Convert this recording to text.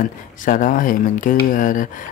Sau đó thì mình cứ.